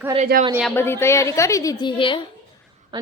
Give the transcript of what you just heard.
ઘરે જવાની આ બધી તૈયારી કરી દીધી છે.